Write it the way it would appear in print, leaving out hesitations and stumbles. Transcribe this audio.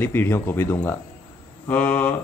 पीढ़ियों को भी दूंगा।